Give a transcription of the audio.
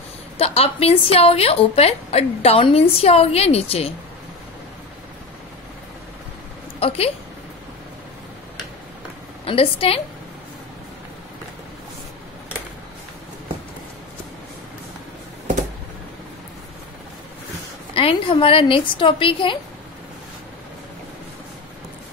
तो up means क्या हो गया? ऊपर, और डाउन मीन्स क्या हो गया? नीचे। Okay, understand? And हमारा नेक्स्ट टॉपिक है।